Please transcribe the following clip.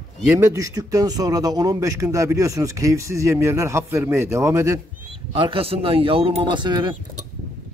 Yeme düştükten sonra da 10-15 gün daha biliyorsunuz keyifsiz yem yerler, hap vermeye devam edin. Arkasından yavru maması verin.